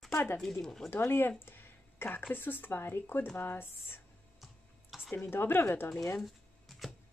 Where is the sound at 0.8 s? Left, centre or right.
Left.